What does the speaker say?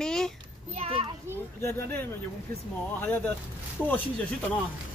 Yeah.